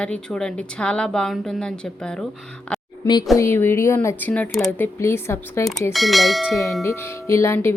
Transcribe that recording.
చూడండి, చాలా బాగుంటుందని చెప్పారు. మీకు ఈ వీడియో నచ్చినట్లయితే ప్లీజ్ సబ్స్క్రైబ్ చేసి లైక్ చేయండి. ఇలాంటి.